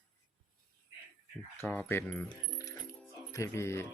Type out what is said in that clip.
ก็เป็น ทีวี